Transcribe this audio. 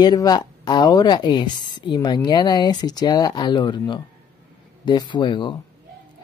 Hierba ahora es y mañana es echada al horno de fuego.